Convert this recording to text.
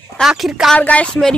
आखिरकार गाइस मेरी।